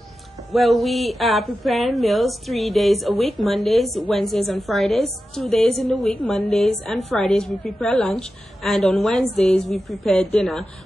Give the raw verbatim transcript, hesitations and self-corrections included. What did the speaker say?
Well, we are preparing meals three days a week, Mondays, Wednesdays, and Fridays. Two days in the week, Mondays and Fridays, we prepare lunch, and on Wednesdays, we prepare dinner.